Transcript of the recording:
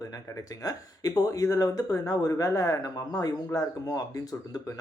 பார்த்தீங்கன்னா கிடைச்சுங்க. இப்போ இதில வந்து பார்த்தீங்கன்னா, ஒரு வேள நம்ம அம்மா இவங்களா இருக்குமோ அப்படின்னு சொல்லிட்டு வந்து பார்த்தீங்கன்னா.